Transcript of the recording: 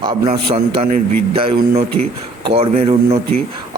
আপনার সন্তানের বিদ্যায় উন্নতি, কর্মের উন্নতি।